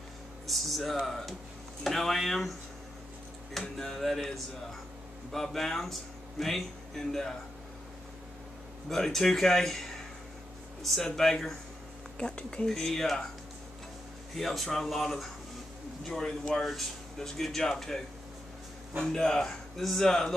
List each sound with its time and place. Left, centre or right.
0.5 s speech: centre
3.6 s speech: centre
5.3 s speech: centre
8.8 s speech: centre
12.6 s speech: centre
14.3 s speech: centre